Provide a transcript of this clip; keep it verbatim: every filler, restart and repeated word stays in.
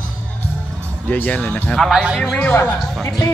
เยอะแยะเลยนะครับ อะไรวิววิวอ่ะ ฝั่งนี้